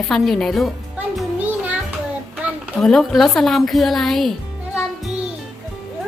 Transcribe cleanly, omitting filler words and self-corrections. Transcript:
ฟันอยู่ไหนลูก ฟันอยู่นี่นะเปิดฟัน อ๋อแล้วสลามคืออะไร สลามกี